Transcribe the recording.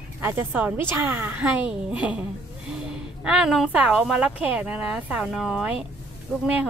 อาจจะสอนวิชาให้ น้องสาวเอามารับแขกนะสาวน้อย ลูกแม่